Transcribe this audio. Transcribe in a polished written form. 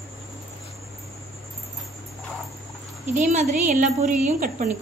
இதே மாதிரி எல்லா பூரியையும் கட் பண்ணிக்கோங்க.